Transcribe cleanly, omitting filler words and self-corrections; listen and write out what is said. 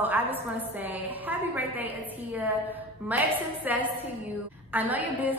I just want to say happy birthday, Atiya. Much success to you. I know your business.